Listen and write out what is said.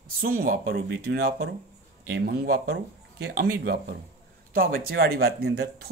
શું વાપરવું? બિટવીન વાપરવું, એમંગ વાપરવું કે અમીડ વાપરવું? તો આ વચ્ચેવાળી વાતની અંદર.